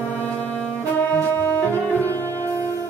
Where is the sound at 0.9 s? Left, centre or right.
Left.